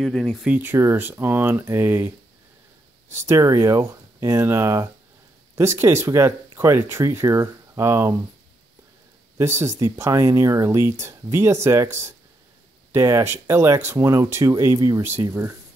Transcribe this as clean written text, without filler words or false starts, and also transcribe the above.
Any features on a stereo. In this case, we got quite a treat here. This is the Pioneer Elite VSX-LX102 AV receiver.